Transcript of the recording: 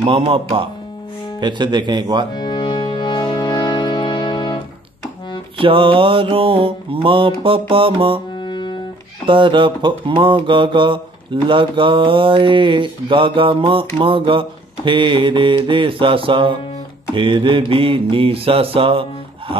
मामा पा। फिर से देखें एक बार। चारों मा पा मा तरफ मा गा गा लगाए गा गा मा मा गा फेरे रे सा सा फिर भी नी सा सा।